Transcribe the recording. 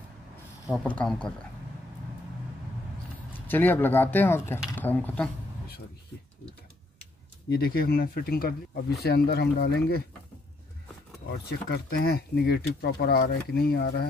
Proper काम कर रहा है। चलिए अब लगाते हैं और क्या, काम ख़त्म। सॉरी, ये देखिए हमने फिटिंग कर दी। अब इसे अंदर हम डालेंगे और चेक करते हैं निगेटिव प्रॉपर आ रहा है कि नहीं आ रहा है।